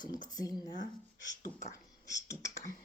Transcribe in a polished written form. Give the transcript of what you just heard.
Funkcyjna sztuka, sztuczka.